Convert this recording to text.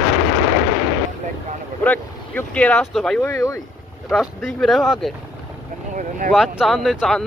पूरा यो के रास्ता भाई, ओए ओए रास्ता दिख भी रहे हो आगे। वहाँ चांद चांद।